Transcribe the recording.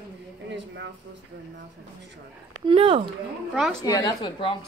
And his mouth was the mouth of a shark. No. Bronx. Yeah, that's what Bronx.